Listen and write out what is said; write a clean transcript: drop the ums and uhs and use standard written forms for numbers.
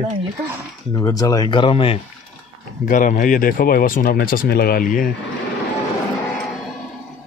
ये तो जला है, गरम है, गरम है। ये देखो भाई, वसु ने अपने चश्मे लगा लिए हैं।